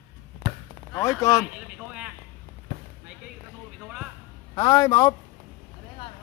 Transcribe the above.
Hỏi cơm. 2-1.